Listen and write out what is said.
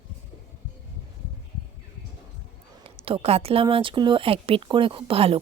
তো কাতলা মাছগুলো এক পিট করে খুব ভালো।